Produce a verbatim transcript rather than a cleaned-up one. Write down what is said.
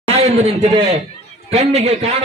ಎಂದು ನಿಂತಿದೆ. ಕಣ್ಣಿಗೆ ಕಾಣ.